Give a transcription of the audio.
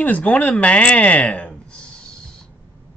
Is going to the Mavs.